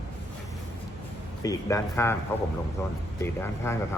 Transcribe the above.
ปีกด้านข้างเพราะผมลงส้น ปีกด้านข้างจะทำ